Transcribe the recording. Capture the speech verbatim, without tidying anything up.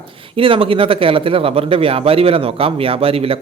ഇനി നമുക്ക് ഇന്നത്തെ കേരളത്തിലെ റബ്ബറിന്റെ വ്യാപാരി വില നോക്കാം. വ്യാപാരി വില.